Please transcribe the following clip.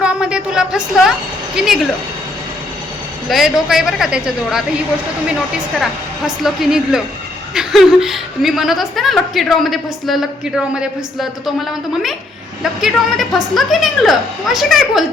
ड्रॉमध्ये तुला फसलं की निघलं. लय डोकं आहे बरं का त्याच्याजवळ. आता ही गोष्ट तुम्ही नोटीस करा, फसलं की निघलं. मी म्हणत असते ना, लक्की ड्रॉमध्ये फसलं, लक्की ड्रॉमध्ये फसलं, तर तो मला म्हणतो, मम्मी, लक्की ड्रॉमध्ये फसलं की निघलं, तू अशी काय बोलते?